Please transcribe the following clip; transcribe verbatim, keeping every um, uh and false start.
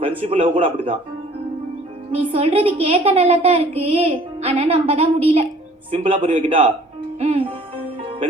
Friendship love கூட அப்படிதான். நீ சொல்றது கேட்க நல்லா தான் இருக்கு, ஆனா நம்ப தான் முடியல. சிம்பிளா புரிய வைக்கிட்டா? ம்.